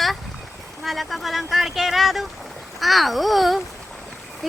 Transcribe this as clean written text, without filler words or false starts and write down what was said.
మలక పొలం కాడికే రాదు. ఆవు.